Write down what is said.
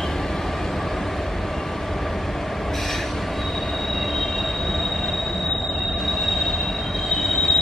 (no speech)